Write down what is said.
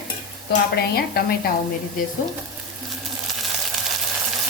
તો આપણે અહીંયા ટમેટાં ઉમેરી દઈશું.